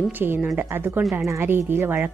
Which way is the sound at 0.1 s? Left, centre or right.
Right.